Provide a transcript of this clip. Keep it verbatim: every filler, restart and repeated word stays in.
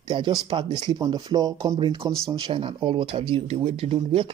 They are just packed, they sleep on the floor, come rain, come sunshine, and all what have you. They, they don't wear.